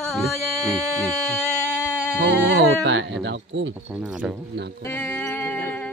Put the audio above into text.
Hô, tại đảo cung. Nà cung.